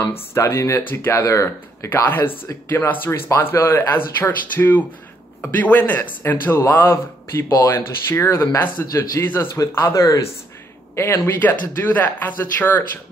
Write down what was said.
Studying it together. God has given us the responsibility as a church to be witness and to love people and to share the message of Jesus with others. And we get to do that as a church.